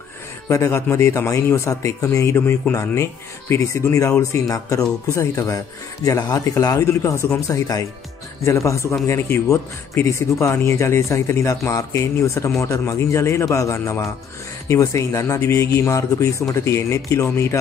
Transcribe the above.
වැදගත්ම දේ තමයි නිවසත් එක්ක මේ ඉඩම විකුණන්නේ පිරිසිදු නිරවුල් සින්නක්කර ඔප්පු සහිතව ජල හා තෙකලා විදුලි පහසුකම් සහිතයි. ජල පහසුකම් ගැන කිව්වොත් පිරිසිදු පානීය ජලය සහිත ලිඳක් මාර්ගයෙන් නිවසට මෝටර් මගින් ජලය ලබා ගන්නවා. නිවසේ ඉඳන් අධිවේගී මාර්ග පිවිසුමට තියෙන්නේ කිලෝමීටර්.